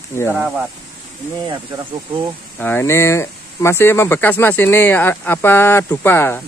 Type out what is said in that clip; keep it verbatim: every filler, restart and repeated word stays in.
Iya. Kita rawat. Ini habis orang suguh. Nah, ini masih membekas, Mas, ini apa dupa.